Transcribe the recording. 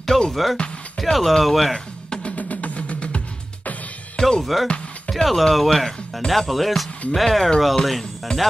Dover, Delaware. Dover, Delaware. Annapolis, Maryland.